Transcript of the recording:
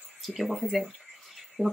O que que eu vou fazer agora? Eu vou